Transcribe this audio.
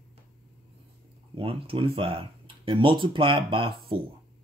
125 and multiply by 4.